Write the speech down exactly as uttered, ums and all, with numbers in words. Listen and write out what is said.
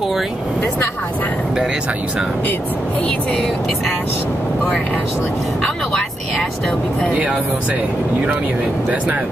Corey. That's not how I sound. That is how you sound. It's, hey YouTube, it's Ash or Ashley. I don't know why I say Ash though, because... Yeah, I was gonna say, you don't even, that's not.